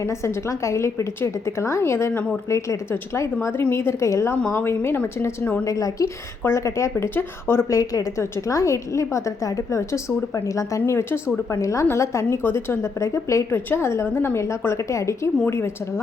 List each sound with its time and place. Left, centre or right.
0.0 s a woman's voice: left
5.6 s a woman's voice: left
7.7 s a woman's voice: left